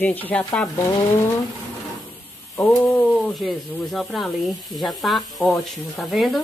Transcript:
Gente, já tá bom. Oh, Jesus, ó pra ali. Já tá ótimo, tá vendo?